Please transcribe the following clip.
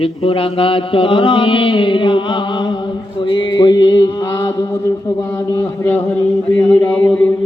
বৃক্ষরাঙ্গা চরণে কইয়ে সাধু মধুর বাণী হর হরি বীর অবধূত।